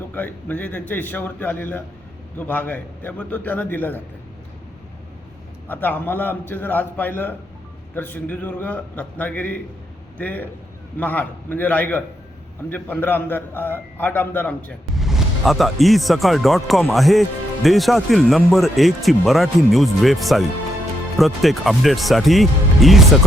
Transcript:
तो काही म्हणजे त्यांच्या हिश्श्यावरती आलेला जो भाग आहे, त्यामुळे तो त्यांना दिला जात आहे. आता आम्हाला आमचे जर आज पाहिलं तर सिंधुदुर्ग, रत्नागिरी ते महाड म्हणजे रायगड आमचे 15 आमदार, 8 आमदार आमचे आहेत. आता isakal.com आहे देशातील नंबर 1 ची मराठी न्यूज वेबसाईट. प्रत्येक अपडेटसाठी ई सकाळ.